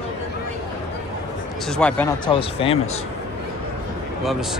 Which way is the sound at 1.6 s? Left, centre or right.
Centre.